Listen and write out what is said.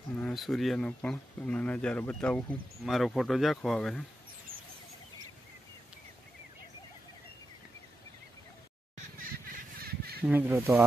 અને સૂર્યનો પણ તમને નજારો બતાવું છું. મારો ફોટો જાખો આવે છે મિત્રો. તો.